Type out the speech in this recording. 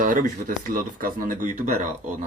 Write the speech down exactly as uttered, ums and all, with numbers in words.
Robić, bo to jest lodówka znanego youtubera o.